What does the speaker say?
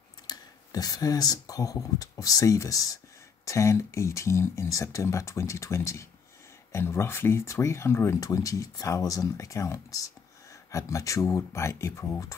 The first cohort of savers turned 18 in September 2020, and roughly 320,000 accounts had matured by April.